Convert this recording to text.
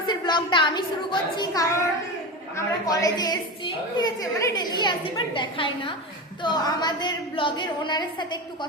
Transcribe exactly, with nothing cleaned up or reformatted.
ব্লগটা আমি শুরু করছি, কারণ আমরা কলেজে এসেছি, ঠিক আছে, মানে ডেলি আসি বাট দেখাই না। তো আমাদের ব্লগের ওনারের সাথে একটু কথা।